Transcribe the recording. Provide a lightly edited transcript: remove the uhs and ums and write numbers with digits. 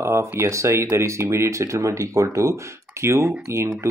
Of SI, that is immediate settlement, equal to Q into